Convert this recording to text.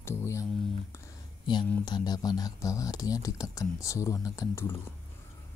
Itu yang tanda panah ke bawah artinya ditekan, suruh neken dulu.